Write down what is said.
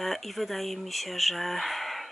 I wydaje mi się, że